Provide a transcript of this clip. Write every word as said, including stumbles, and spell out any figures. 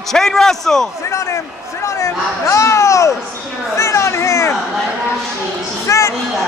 Chain wrestle. Sit on him. Sit on him. No! Sit on him. Sit.